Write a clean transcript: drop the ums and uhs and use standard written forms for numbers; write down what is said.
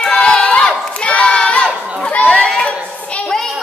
Wait.